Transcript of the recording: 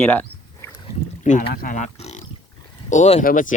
นี่ละ นี่ ขาลัก ขาลัก โอ้ย เขามาเสีย